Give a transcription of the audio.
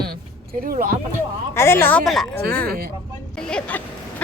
చెరువు లోపల. అదే లోపల.